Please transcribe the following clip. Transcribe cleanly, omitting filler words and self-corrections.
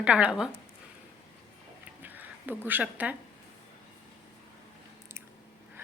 टाळावं. बघू शकताय.